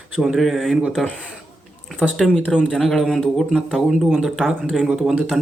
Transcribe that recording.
So ಅಂದರೆ ಏನು ಗೊತ್ತಾ, ಫಸ್ಟ್ ಟೈಮ್ ಈ ಥರ ಒಂದು ಜನಗಳ ಒಂದು ಓಟ್ನ ತಗೊಂಡು ಒಂದು ಅಂದರೆ ಏನು ಗೊತ್ತಾ, ಒಂದು ತಂಡ.